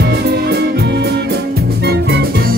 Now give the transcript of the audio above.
(no speech)